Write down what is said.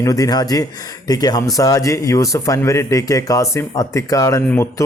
Zainuddin Haji, TK Hamza Haji, Yusuf Anwari, TK Kasim, Athikkadan Muthu.